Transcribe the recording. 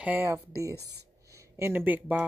Have this in the big box.